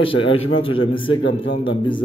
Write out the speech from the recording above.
Arkadaşlar Ercüment Hocam Instagram kanalından bizlere